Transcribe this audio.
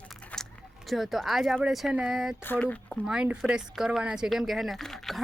જો તો આજ આપણે છે ને થોડુંક માઇન્ડ ફ્રેશ કરવાના છે, કેમ કે હે ને.